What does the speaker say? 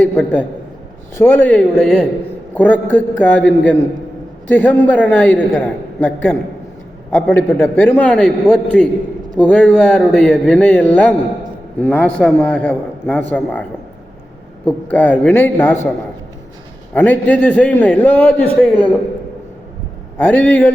பட்ட சோலையுடைய குரக்கு காவின்கண் திகம்பரனாயிருக்கிறான் நக்கன். அப்படிப்பட்ட பெருமானை போற்றி புகழ்வாருடைய வினையெல்லாம் நாசமாகும். புக்கார் வினை நாசமாகும். அனைத்து திசையும் எல்லா திசைகளிலும் அருவிகள்.